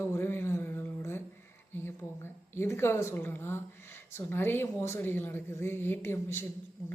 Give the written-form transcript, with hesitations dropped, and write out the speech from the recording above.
உறவினர்களோட நீங்கள் போங்க. எதுக்காக சொல்கிறேன்னா, ஸோ நிறைய மோசடிகள் நடக்குது. ATM machine.